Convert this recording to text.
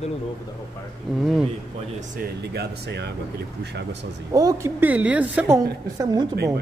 Modelo novo da Ropark, inclusive pode ser ligado sem água, que ele puxa água sozinho. Oh, que beleza, isso é bom, isso é muito bom.